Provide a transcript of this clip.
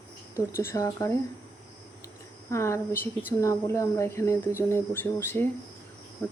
ধৈর্য সহকারে। আর বেশি কিছু না বলে আমরা এখানে দুজনে বসে বসে।